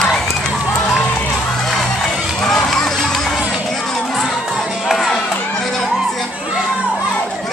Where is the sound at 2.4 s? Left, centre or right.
Centre.